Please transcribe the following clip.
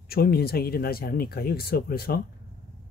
조임 현상이 일어나지 않으니까 여기서 벌써.